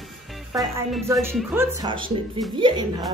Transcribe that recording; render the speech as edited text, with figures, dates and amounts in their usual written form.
Bei einem solchen Kurzhaarschnitt, wie wir ihn haben,